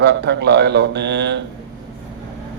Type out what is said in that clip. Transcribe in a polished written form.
ระทั้งหลายเหล่านี้